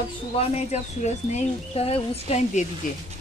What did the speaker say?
सुबह में जब सूरज नहीं उगता है उस टाइम दे दीजिए।